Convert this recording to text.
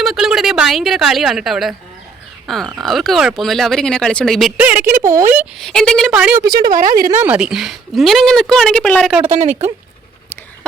മക്കളും കൂടെ ദേ ഭയങ്കര കളിയാണ് കേട്ടോ അവിടെ. ആ, അവർക്ക് കുഴപ്പമൊന്നുമില്ല, അവരിങ്ങനെ കളിച്ചോണ്ട്. ബിട്ടു ഇടയ്ക്കിനി പോയി എന്തെങ്കിലും പണി ഒപ്പിച്ചുകൊണ്ട് വരാതിരുന്നാൽ മതി. ഇങ്ങനെ ഇങ്ങനെ നിൽക്കുവാണെങ്കിൽ പിള്ളേരൊക്കെ അവിടെ തന്നെ നിൽക്കും.